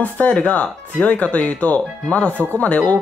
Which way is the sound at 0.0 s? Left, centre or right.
Left.